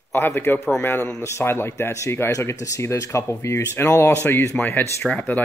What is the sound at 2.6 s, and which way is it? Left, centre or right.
Speech, left.